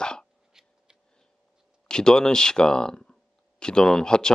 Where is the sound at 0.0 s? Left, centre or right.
Left.